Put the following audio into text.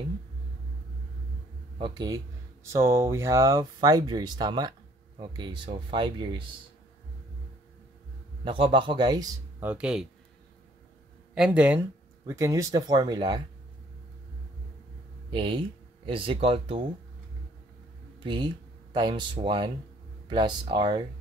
Okay. So, we have 5 years, tama? Okay, so 5 years. Nakuha ba ako, guys? Okay. And then, we can use the formula A is equal to P times 1 plus R.